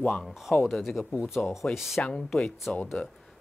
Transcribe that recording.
往后的这个步骤会相对走的。